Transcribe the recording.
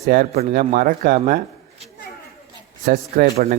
Share பண்ணுங்கள், மறக்காமல் subscribe பண்ணுங்கள்.